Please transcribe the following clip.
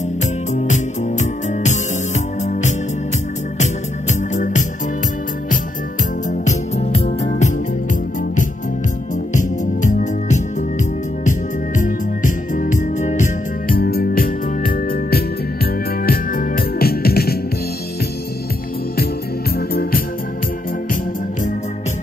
(no speech)